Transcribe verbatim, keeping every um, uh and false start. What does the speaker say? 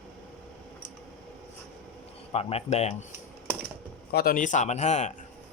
ปากแม็กแดง ก็ตัวนี้สามพันห้า